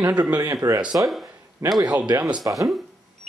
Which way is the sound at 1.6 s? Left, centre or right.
Right.